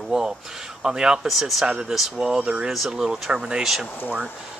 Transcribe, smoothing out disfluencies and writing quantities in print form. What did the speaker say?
Wall. On the opposite side of this wall there is a little termination point.